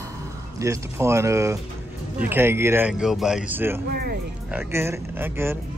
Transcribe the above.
Just the point of you can't get out and go by yourself. Right. I get it. I get it.